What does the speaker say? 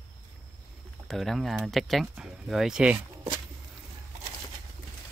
Tự đóng ra chắc chắn. Rồi xe.